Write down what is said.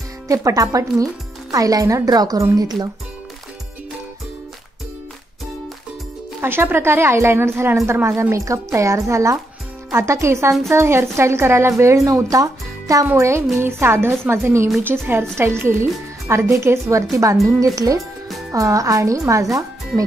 ते पटापट मी eyeliner draw करून घेतलं. अशा प्रकारे आयलायनर झाल्यानंतर माझा मेकअप तयार झाला. आता केसांचं हेअरस्टाईल करायला वेळ नव्हता, त्यामुळे मी साधंच माझं नेहमीचीच हेअरस्टाईल केली. अर्धे केस वरती बांधून घेतले आणि माझा मेकअप.